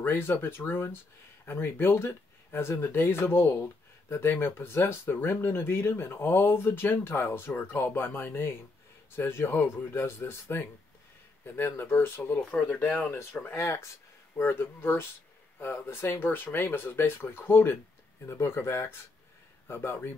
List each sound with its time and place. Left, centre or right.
0.0 s speech: left
13.1 s speech: left